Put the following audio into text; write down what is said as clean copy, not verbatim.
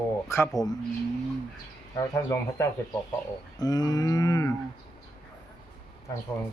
ครับผม แล้วท่านลงพระเจ้า16พระองค์ อืม ท่านคง